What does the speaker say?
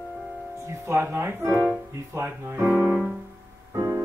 E flat ninth, E flat ninth.